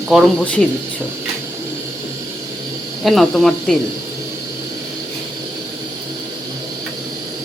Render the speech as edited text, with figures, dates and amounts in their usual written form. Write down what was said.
গরম বসিয়ে দিচ্ছ। এ নাও তোমার তেল।